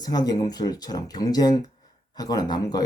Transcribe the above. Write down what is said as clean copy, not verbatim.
생각연금술처럼 경쟁하거나 남과